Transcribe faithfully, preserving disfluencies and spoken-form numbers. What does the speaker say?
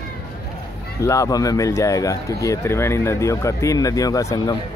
लाभ हमें मिल जाएगा, क्योंकि ये त्रिवेणी नदियों का, तीन नदियों का संगम।